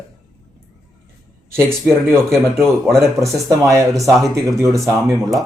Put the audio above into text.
ഷേക്സ്പിയറിന്റെയോ ഒക്കെ മറ്റോ വളരെ പ്രശസ്തമായ ഒരു സാഹിത്യകൃതിയോട് സാമ്യമുള്ള.